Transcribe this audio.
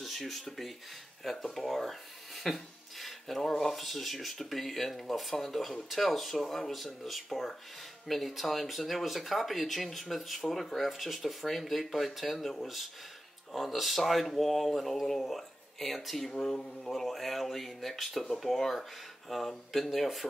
Used to be at the bar. And our offices used to be in La Fonda Hotel, so I was in this bar many times. And there was a copy of Gene Smith's photograph, just a framed 8x10 that was on the side wall in a little ante-room, little alley next to the bar. Been there for